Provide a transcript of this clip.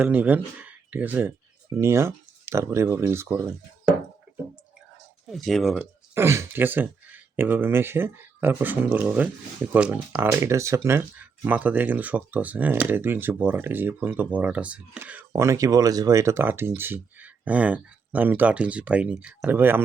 নেবেন, ঠিক আছে, নিয়ে তারপরে এভাবে ইউজ করবেন, এই যে এভাবে, ঠিক আছে, এভাবে মেখে তারপর সুন্দরভাবে করবেন। আর এটা হচ্ছে আপনার মাথা দিয়ে কিন্তু শক্ত আছে, হ্যাঁ, এটা 2 ইঞ্চি ভরাট, এই যে এ পর্যন্ত ভরাট আছে। অনেকেই বলে যে ভাই এটা তো 8 ইঞ্চি, হ্যাঁ আমি তো 8 ইঞ্চি পাইনি। আরে ভাই।